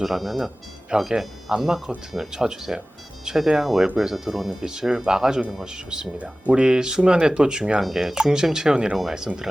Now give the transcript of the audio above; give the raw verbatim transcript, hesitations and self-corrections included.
라면 벽에 암막 커튼을 쳐주세요. 최대한 외부에서 들어오는 빛을 막아주는 것이 좋습니다. 우리 수면에 또 중요한 게 중심 체온이라고 말씀드렸.